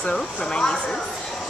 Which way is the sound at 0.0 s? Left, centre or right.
Centre.